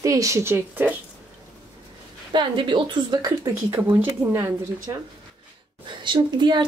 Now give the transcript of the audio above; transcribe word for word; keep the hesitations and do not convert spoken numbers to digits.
değişecektir. Ben de bir otuz ile kırk dakika boyunca dinlendireceğim. Şimdi diğer